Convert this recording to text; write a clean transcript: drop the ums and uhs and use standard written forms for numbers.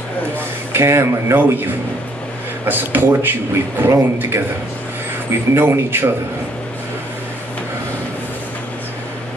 Cam, I know you. I support you. We've grown together. We've known each other.